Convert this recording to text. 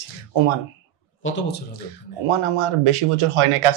Oman. কত বছর হবে ওখানে? ওমান আমার বেশি বছর হয় নাই, কাজ।